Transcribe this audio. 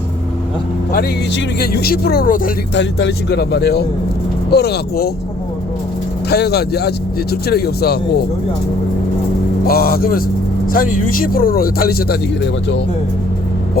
아니, 지금 이게 60%로 달리신 거란 말이에요. 네. 얼어갖고. 차가워서. 타이어가 이제 아직 이제 접지력이 없어갖고. 네, 열이 안 오르니까. 아, 그러면 사장님이 60%로 달리셨다는 얘기네요, 맞죠? 네.